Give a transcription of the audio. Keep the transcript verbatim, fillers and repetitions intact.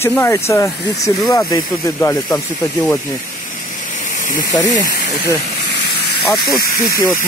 Починається від сільради і туди далі, там світодіодні ліхтарі вже. А тут тільки от.